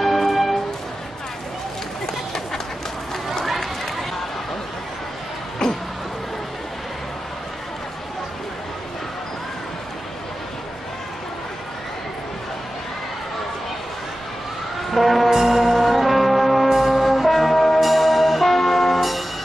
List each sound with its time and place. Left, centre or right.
0.0 s music: centre
2.0 s run: centre
5.6 s a sound: left
14.9 s music: centre
15.2 s bell: centre